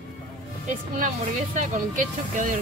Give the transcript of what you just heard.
Es una hamburguesa con ketchup, que odio el